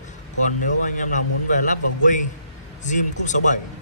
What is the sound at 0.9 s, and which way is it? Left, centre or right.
Speech, left.